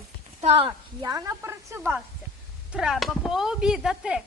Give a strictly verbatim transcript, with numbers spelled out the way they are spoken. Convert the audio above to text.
Так, я напрацювався. Треба пообідати.